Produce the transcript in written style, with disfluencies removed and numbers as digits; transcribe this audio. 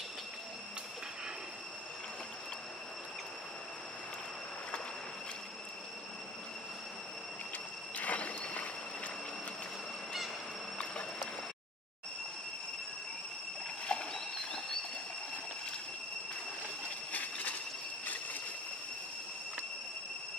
(no speech)